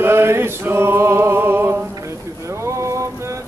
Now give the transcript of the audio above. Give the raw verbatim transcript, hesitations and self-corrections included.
Ελέησον. Επιθεώμεθα.